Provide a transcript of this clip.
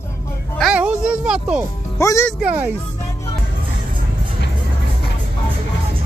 Hey, who's this vato? Who are these guys?